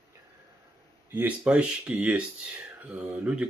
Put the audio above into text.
Есть пайщики, есть люди,